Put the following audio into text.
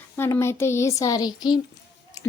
మనమైతే ఈ శారీకి.